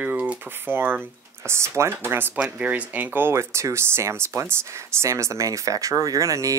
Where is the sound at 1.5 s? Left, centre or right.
Right.